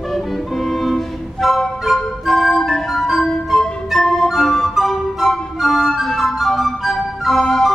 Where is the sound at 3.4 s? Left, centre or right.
Centre.